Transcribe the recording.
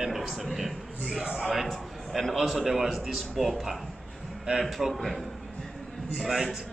End of September, right? And also there was this BOPA program, right?